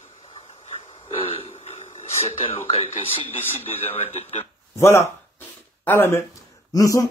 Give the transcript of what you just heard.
Certaines localités, s'ils décident désormais de Voilà. A lamɛn, nous sommes.